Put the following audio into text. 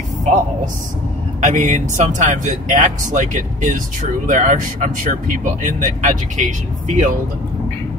False. I mean, sometimes it acts like it is true. There are, I'm sure, people in the education field.